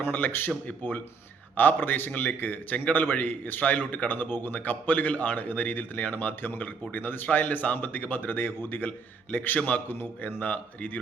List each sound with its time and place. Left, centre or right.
0.0 s a man's voice: left
0.7 s speech: left
1.5 s a man's voice: left